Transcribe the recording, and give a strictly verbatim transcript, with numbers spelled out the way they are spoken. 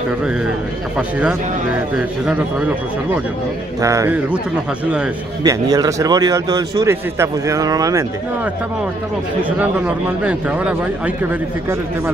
Eh, capacidad de, de llenar otra vez los reservorios, ¿no? Claro. El booster nos ayuda a eso. Bien, ¿y el reservorio de Alto del Sur ese está funcionando normalmente? No, estamos, estamos funcionando normalmente. Ahora hay, hay que verificar el tema.